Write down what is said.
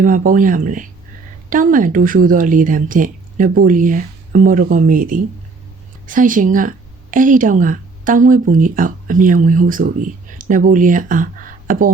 မှာပုံးရမလဲ။တောင်းပန်တိုးရှိုးသောလေသံဖြင့်နပိုလီယန်အမော်တကောမေးသည်။ဆိုင်ရှင်ကအဲ့ဒီတောင်ကတောင်းမွေးပုံကြီးအောက်အမြန်ဝင်ဟုဆိုပြီးနပိုလီယန်အားအပေါ်